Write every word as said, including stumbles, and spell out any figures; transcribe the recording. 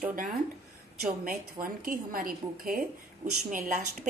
Student, जो math one की हमारी बुक है उसमें लास्ट।